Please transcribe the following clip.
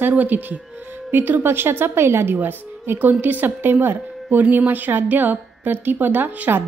सर्व तिथी. पितृपक्षाचा पहिला दिवस 29 सप्टेंबर, पौर्णिमा श्राद्ध, प्रतिपदा श्राद्ध.